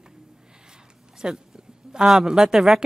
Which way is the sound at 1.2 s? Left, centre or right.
Right.